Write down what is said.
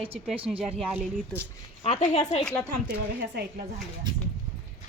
Passenger ही आलेली इथंच. आता ह्या साईडला थांबते बघा, ह्या साईडला झाले असं.